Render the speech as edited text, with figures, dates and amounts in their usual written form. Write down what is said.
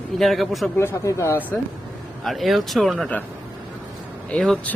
Inner কাপড় সবগুলো সাথেই দেওয়া আছে। আর এ হচ্ছে ওড়নাটা, এ হচ্ছে।